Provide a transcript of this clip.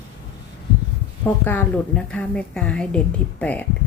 พอกาหลุดนะคะแม่กาให้เด่นที่8